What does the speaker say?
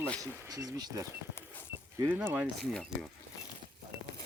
Çizmişler. Görüyorsun ama aynısını yapıyor.